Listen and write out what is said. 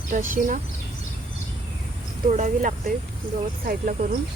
तशी ना तोडावी लागते गवत साईडला करून.